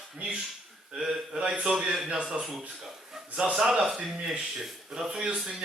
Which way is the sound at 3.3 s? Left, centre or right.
Right.